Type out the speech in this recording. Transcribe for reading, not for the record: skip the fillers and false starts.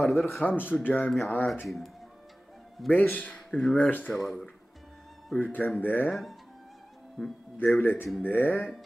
Vardır? Hamsu camiatin. 5 üniversite vardır. Ülkemde, devletimde.